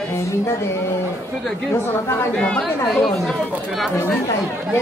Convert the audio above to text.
みんなでよその互いにも負けないように、2回。